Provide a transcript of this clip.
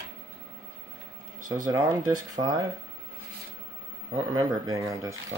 So is it on disc 5? I don't remember it being on disc 5.